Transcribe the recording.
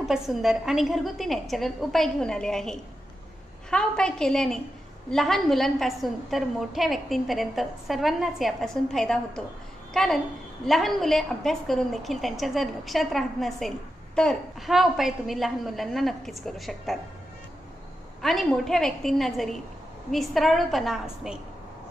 खूपच सुंदर आणि घरगुती नॅचरल उपाय घेऊन आले आहे. हा उपाय केल्याने लहान मुलांपासून तर मोठ्या व्यक्तींपर्यंत सर्वांनाच यापासून फायदा होतो. कारण लहान मुले अभ्यास करून देखील त्यांच्या जर लक्षात राहत नसेल तर हा उपाय तुम्ही लहान मुलांना नक्कीच करू शकतात. आणि मोठ्या व्यक्तींना जरी विसराळूपणा असणे.